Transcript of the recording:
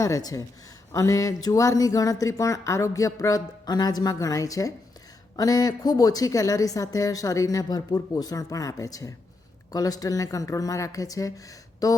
વધારે છે અને જુવારની ગણતરી પણ આરોગ્યપ્રદ અનાજમાં ગણાય છે અને ખૂબ ઓછી કેલરી સાથે શરીરને ભરપૂર પોષણ પણ આપે છે, કોલેસ્ટ્રોલને કંટ્રોલમાં રાખે છે. તો.